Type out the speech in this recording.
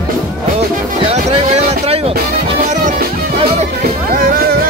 Ya la traigo, ya la traigo.